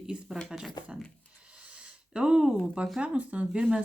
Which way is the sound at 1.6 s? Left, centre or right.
Right.